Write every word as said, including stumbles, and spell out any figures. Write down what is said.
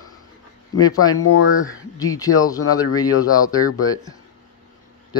You may find more details in other videos out there, but